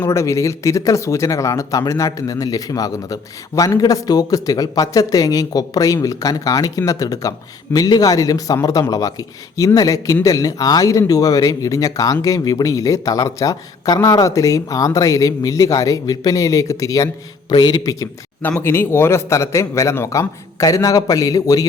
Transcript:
വിലയിൽ തിരുത്തൽ സൂചനകളാണ് തമിഴ്നാട്ടിൽ നിന്ന് ലഭ്യമാകുന്നത്. വൻകിട സ്റ്റോക്കിസ്റ്റുകൾ പച്ചത്തേങ്ങയും കൊപ്രയും വിൽക്കാൻ കാണിക്കുന്ന തിടുക്കം മില്ലുകാരിലും സമ്മർദ്ദമുളവാക്കി. ഇന്നലെ കിൻഡലിന് 1000 രൂപ വരെയും ഇടിഞ്ഞ കാങ്കയം വിപണിയിലെ തളർച്ച കർണാടകത്തിലെയും ആന്ധ്രയിലെയും മില്ലുകാരെ വിൽപ്പനയിലേക്ക് തിരിയാൻ പ്രേരിപ്പിക്കും. നമുക്കിനി ഓരോ സ്ഥലത്തെയും വില നോക്കാം. കരുനാഗപ്പള്ളിയിൽ 1